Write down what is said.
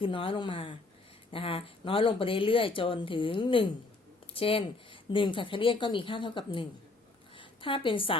คือน้อยลงมานะคะ น้อยลงไปเรื่อยๆ จนถึง 1 เช่น 1 factorial ก็มีค่าเท่ากับ 1 ถ้าเป็น